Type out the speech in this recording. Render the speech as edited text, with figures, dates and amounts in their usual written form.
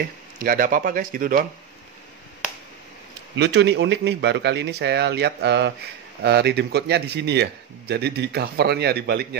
Nggak ada apa-apa guys, gitu doang. Lucu nih, unik nih, baru kali ini saya lihat redeem code-nya di sini ya. Jadi di covernya, di baliknya.